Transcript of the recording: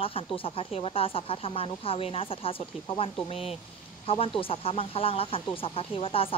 rakkhantu sabbadevatā, sabbadhammānubhāvena sadā sotthī bhavantu me. Bhavatu sabbamaṅgalaṃ, rakkhantu sabbadevatā,